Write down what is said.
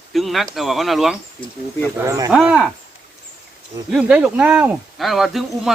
ถึงนัดแต่ว่าก็น่าหลวง กินปูพี่ ลืมได้ลูกนาว นั่นว่าถึงอุมา